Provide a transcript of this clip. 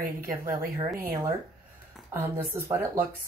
Ready to give Lily her inhaler. This is what it looks